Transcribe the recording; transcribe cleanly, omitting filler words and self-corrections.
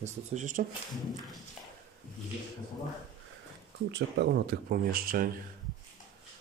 Jest tu coś jeszcze? Kurczę, pełno tych pomieszczeń.